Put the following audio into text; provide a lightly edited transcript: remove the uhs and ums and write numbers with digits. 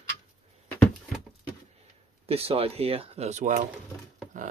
This side here as well.